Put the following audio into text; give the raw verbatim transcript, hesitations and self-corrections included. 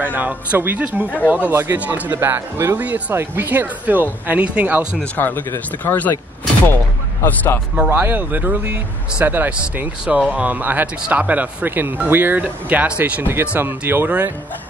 Right now. So we just moved all the luggage into the back. Literally, it's like we can't fill anything else in this car. Look at this. The car is like full of stuff. Mariah literally said that I stink, so um, I had to stop at a freaking weird gas station to get some deodorant.